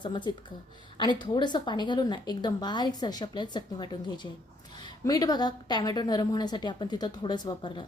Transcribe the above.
चमच इतकं, आणि थोडंसं पाणी घालून ना एकदम बारीकसर अशी आपल्याला चटणी वाटून घ्यायची आहे. मीठ बघा, टॅमॅटो नरम होण्यासाठी आपण तिथं थोडंच वापरलं.